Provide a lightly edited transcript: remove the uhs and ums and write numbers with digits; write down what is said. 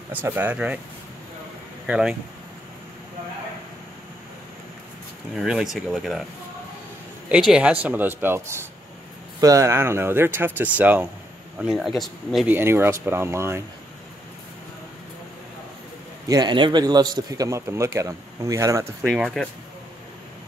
That's not bad, right? Here, let me really take a look at that. AJ has some of those belts, but I don't know. They're tough to sell. I mean, I guess maybe anywhere else but online. Yeah, and everybody loves to pick them up and look at them. When we had them at the flea market.